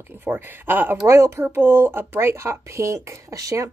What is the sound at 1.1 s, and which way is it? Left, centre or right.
Speech, right.